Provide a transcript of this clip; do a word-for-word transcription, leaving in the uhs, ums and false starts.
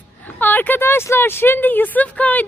Arkadaşlar, şimdi Yusuf kaydı.